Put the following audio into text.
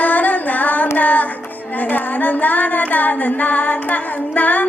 На-на-на, на-на-на-на-на-на-на.